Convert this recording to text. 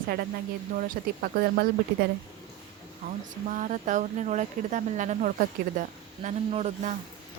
ಸಡನ್ನಾಗಿ ಎದ್ದು ನೋಡೋಷ್ಟೊತ್ತಿಗೆ ಪಕ್ಕದಲ್ಲಿ ಮಲಗಿಬಿಟ್ಟಿದ್ದಾರೆ. ಅವ್ನು ಸುಮಾರು ಅವ್ರನ್ನೇ ನೋಡೋಕೆ ಹಿಡ್ದ, ಆಮೇಲೆ ನನ್ನನ್ನು ನೋಡ್ಕಕ್ಕೆ ಹಿಡ್ದ. ನನ್ನನ್ನು ನೋಡಿದ್ನಾ.